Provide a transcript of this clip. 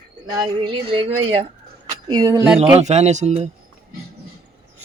నాకు తెలియదు లేకపోయ్యా ఇది అసలు. ఫ్యాన్ వేసింది.